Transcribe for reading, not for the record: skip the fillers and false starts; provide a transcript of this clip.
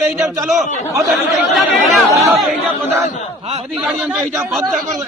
બેહી જાઓ, ચાલો બધા બેહી જાઓ, બધા બધી ગાડીઓ બેહી જાઓ, બધા.